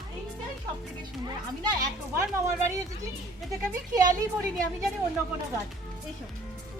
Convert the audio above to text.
এইটাই সব থেকে সুন্দর। আমি না এতবার মামার বাড়ি এসেছি, এটাকে আমি খেয়ালই করিনি, আমি জানি অন্য কোনো গাছ। এসো।